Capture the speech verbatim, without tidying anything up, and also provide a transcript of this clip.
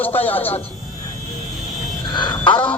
অবস্থায় আছে। আরাম।